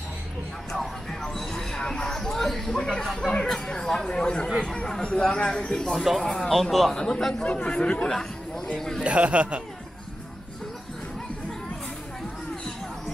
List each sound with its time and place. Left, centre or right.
0.7 s speech: centre
6.5 s speech: centre
6.9 s speech: centre
8.1 s speech: centre
9.0 s speech: right